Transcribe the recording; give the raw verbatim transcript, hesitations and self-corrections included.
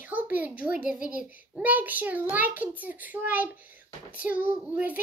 I hope you enjoyed the video. Make sure to like and subscribe to.